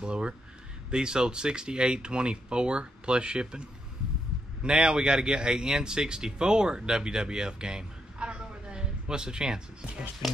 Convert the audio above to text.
Blower. These sold $68.24 plus shipping. Now we got to get a N64 WWF game. I don't know where that is. What's the chances?